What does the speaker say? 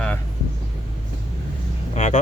ก็